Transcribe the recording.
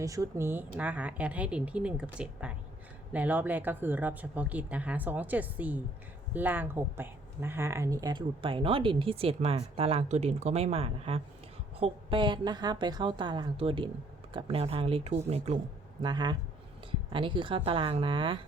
ในชุดนี้นะคะแอดให้เด่นที่ 1 กับ 7 ไป และรอบแรกก็คือรอบเฉพาะกิจนะคะ 274 ล่าง 68 นะคะ อันนี้แอดหลุดไปเนาะเด่นที่ 7 มา ตารางตัวเด่นก็ไม่มานะคะ 68 นะคะ ไปเข้าตารางตัวเด่นกับแนวทางเลขทูบในกลุ่มนะคะ อันนี้คือเข้าตารางนะ